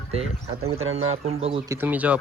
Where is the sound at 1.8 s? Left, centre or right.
Centre.